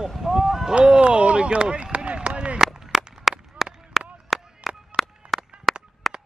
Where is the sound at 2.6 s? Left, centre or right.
Centre.